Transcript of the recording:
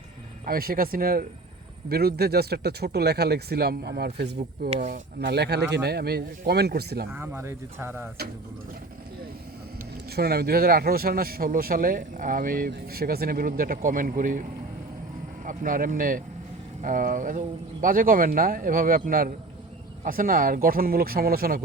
আমি শেখ হাসিনার বিরুদ্ধে জাস্ট একটা ছোট লেখা লিখছিলাম আমার ফেসবুক, না লেখা লিখি নাই, আমি কমেন্ট করছিলাম। আমার এই যে ছাড়া আছে যে বলো। শোনেন, আমি 2018 সাল না 16 সালে আমি শেখ হাসিনার বিরুদ্ধে একটা কমেন্ট করি। আপনার এমনি এত বাজে কমেন্ট না, এভাবে আপনার আছে না, আর গঠনমূলক সমালোচনা।